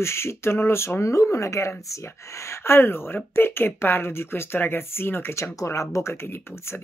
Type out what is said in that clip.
Uscito, non lo so, un nome, una garanzia. Allora, perché parlo di questo ragazzino che c'ha ancora la bocca che gli puzza di